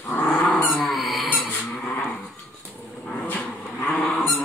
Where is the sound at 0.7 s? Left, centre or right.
Centre.